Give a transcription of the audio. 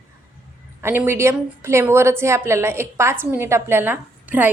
आणि मीडियम फ्लेमवरच हे आपल्याला एक 5 मिनिट आपल्याला फ्राय.